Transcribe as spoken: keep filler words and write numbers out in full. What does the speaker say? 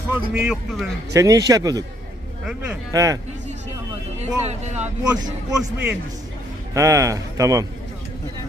Sordum iyi yoktur benim. Sen ne iş yapıyordun? Ben mi? He. Bo boş, boş mühendis. Ha, tamam.